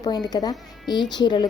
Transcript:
పోయింది కదా. ఈ చీరలు.